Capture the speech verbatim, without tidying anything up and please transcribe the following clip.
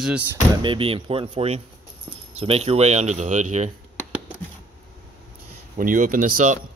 That may be important for you. So make your way under the hood here. When you open this up,